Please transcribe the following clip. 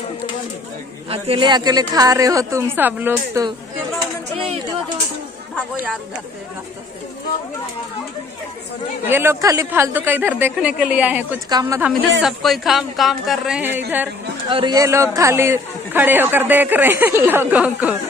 अकेले अकेले खा रहे हो तुम सब लोग तो। भागो यार उधर से, रास्ते से। ये लोग खाली फालतू का इधर देखने के लिए आए हैं, कुछ काम मत। हम इधर सब कोई काम कर रहे हैं इधर, और ये लोग खाली खड़े होकर देख रहे हैं लोगों को।